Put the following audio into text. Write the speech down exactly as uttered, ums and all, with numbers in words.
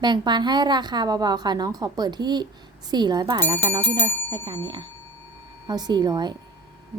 แบ่งปันให้ราคาเบาๆค่ะ น้องขอเปิดที่ สี่ร้อย บาทแล้วกันเนาะพี่เนาะรายการนี้อะ เอา สี่ร้อย